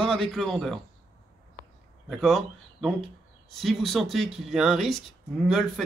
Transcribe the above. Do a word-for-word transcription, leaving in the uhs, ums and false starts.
Avec le vendeur. D'accord? Donc, si vous sentez qu'il y a un risque, ne le faites